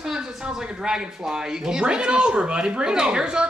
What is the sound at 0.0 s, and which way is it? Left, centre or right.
Speech, centre.